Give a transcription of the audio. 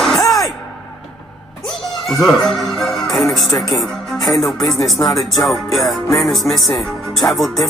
Hey! What's up? Panic stricken, handle business, not a joke, yeah. Manners missing, travel different.